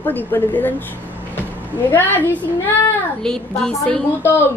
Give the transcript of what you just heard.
Pa, di pa nagla-lunch. Mega, gising na! Late gising. Gutom.